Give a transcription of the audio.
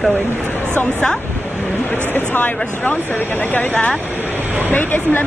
Going? Somsa, which is a Thai restaurant, so we're gonna go there. Maybe get some